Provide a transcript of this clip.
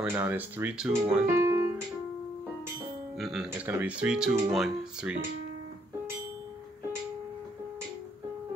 Coming down is 3, 2, 1. It's gonna be 3, 2, 1, 3.